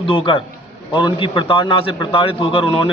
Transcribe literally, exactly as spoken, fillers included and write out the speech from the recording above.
होकर और उनकी प्रताड़ना से प्रताड़ित होकर उन्होंने।